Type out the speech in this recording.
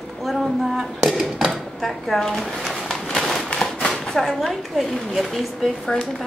Lid on that, let that go. So I like that you can get these big frozen